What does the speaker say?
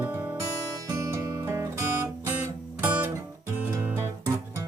(no speech)